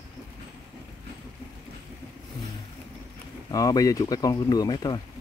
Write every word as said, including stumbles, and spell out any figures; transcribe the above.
Đó, bây giờ chủ cách con nửa mét thôi.